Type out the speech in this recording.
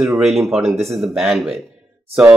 Really important. This is the bandwidth. So